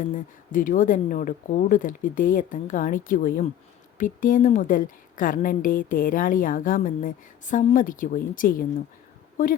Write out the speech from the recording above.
ദുര്യോധനനോട് കൂടുതൽ വിധേയത്വം കാണിക്കുകയും പിറ്റേന്നു മുതൽ കർണന്റെ തേരാളിയാകാമെന്ന് സമ്മതിക്കുകയും ചെയ്യുന്നു. ഒരു